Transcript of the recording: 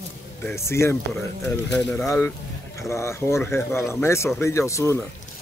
De siempre, el general Jorge Radamés Zorrilla Ozuna.